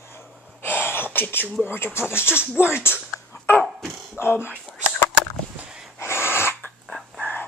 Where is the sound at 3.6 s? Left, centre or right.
Centre.